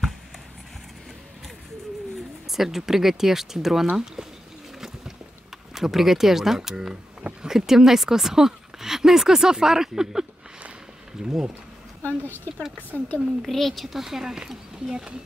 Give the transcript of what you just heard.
Sergiu pregătește drona. O pregătești, da? Cât timp n-ai scos-o? N-ai scos-o afară? De mult. Am, dar știi, parcă suntem în Grecia, tot era așa pietre.